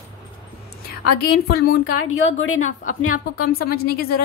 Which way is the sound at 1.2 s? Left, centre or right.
Left.